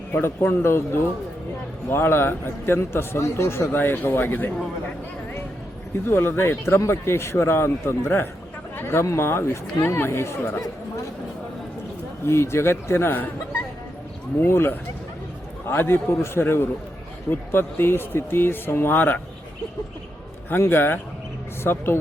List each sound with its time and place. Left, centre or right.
0.1 s a man's voice: left
6.1 s a man's voice: left
12.2 s a man's voice: left
20.5 s a man's voice: left